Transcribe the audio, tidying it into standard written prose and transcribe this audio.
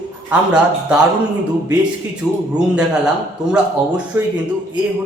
আমরা দারুণ কিন্তু বেশ কিছু রুম দেখালাম, তোমরা অবশ্যই কিন্তু এই।